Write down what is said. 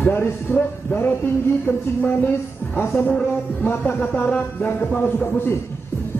Dari stroke, darah tinggi, kencing manis, asam urat, mata katarak, dan kepala suka pusing.